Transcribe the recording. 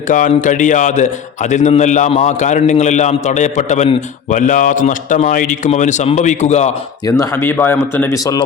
കഴിയാതെ അതിൽ നിന്നെല്ലാം ആ കാരുണ്യങ്ങളെല്ലാം തടയപ്പെട്ടവൻ വല്ലാത്ത നഷ്ടമായിരിക്കും അവന് സംഭവിക്കുക എന്ന് ഹബീബായ മുത്തുനബി.